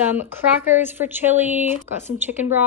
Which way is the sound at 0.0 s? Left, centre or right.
Centre.